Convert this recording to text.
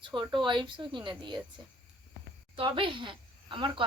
ছোট ওয়াইপসও কিনে দিয়েছে। তবে হ্যাঁ, আমার।